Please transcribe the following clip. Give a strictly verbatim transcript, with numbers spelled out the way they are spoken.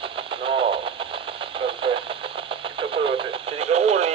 Но как бы такой вот переговоры.